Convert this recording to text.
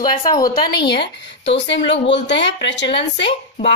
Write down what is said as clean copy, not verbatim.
वैसा होता नहीं है, तो उसे हम लोग बोलते हैं प्रचलन से बाहर।